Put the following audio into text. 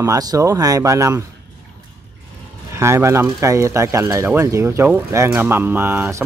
Mã số 235. 235 cây tại cành đầy đủ anh chị cô chú, đang là mầm.